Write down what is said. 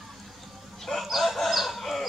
(no speech)